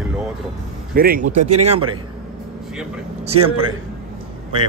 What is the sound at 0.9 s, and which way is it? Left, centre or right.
Mantra, right.